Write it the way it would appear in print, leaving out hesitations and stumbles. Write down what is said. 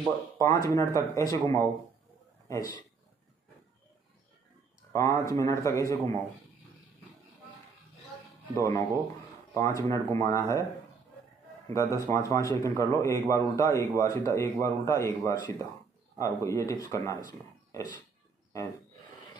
5 minute तक ऐसे घुमाओ, ऐसे 5 मिनट तक ऐसे घुमाओ, दोनों को 5 मिनट घुमाना है। 10-10 5-5 सेकंड कर लो, एक बार उल्टा एक बार सीधा, एक बार उल्टा एक बार सीधा। आपको ये टिप्स करना है इसमें ऐसे।